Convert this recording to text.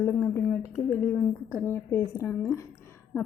சொல்லுங்க அப்படிங்காட்டிக்கு வெளியே வந்து தனியாக பேசுகிறாங்க.